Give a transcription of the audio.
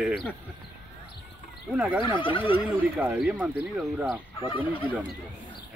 Una cadena en promedio bien lubricada y bien mantenida dura 4.000 kilómetros.